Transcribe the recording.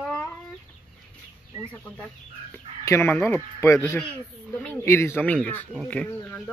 Vamos a contar. ¿Quién lo mandó? ¿Lo puedes decir? Iris Domínguez. Iris Domínguez, ok. Iris Domínguez mandó.